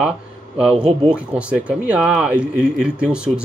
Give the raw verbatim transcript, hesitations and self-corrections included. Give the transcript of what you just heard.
Uh, o robô que consegue caminhar, ele, ele, ele tem o seu